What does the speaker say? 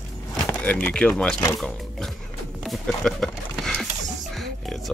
And you killed my snow cone. It's